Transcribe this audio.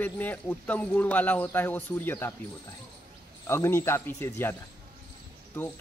में उत्तम गुण वाला होता है वो सूर्यतापी होता है, अग्नितापी से ज्यादा। तो।